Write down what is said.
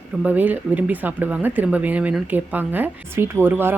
ரொம்பவே விரும்பி சாப்பிடுவாங்க. திரும்ப வேணும் வேணும்னு கேட்பாங்க. ஸ்வீட் ஒரு வாரம்.